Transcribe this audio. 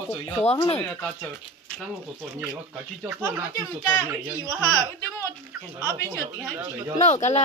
Qhuav na. Noj ka la.